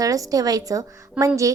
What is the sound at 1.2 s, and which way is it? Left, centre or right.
Speech, centre.